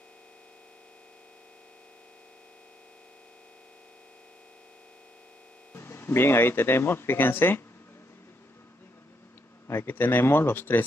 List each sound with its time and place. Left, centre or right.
5.8 s speech: left
9.7 s speech: left